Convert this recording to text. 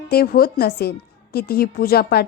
ते होत नसेल. कितीही पूजापाठ.